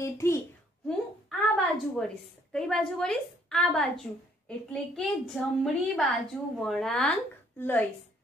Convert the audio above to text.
તેથી હું આ બાજુ વળીશ. કઈ બાજુ વળીશ? આ બાજુ, એટલે કે જમણી બાજુ વળાંક લઈશ.